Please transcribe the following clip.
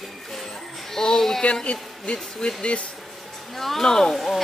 Oh, we can eat this with this. No. No. Oh.